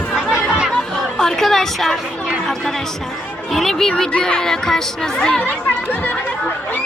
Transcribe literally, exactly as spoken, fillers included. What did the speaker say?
Arkadaşlar, arkadaşlar yeni bir video ile karşınızdayım.